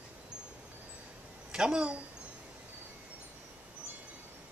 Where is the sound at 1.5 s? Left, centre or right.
Centre.